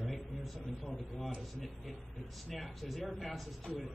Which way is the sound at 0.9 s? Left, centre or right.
Centre.